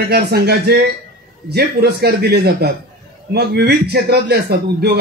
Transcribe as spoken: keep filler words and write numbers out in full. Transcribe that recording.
पत्रकार संघाचे जे पुरस्कार दिले जातात, मग विविध क्षेत्रातले असतात, उद्योग.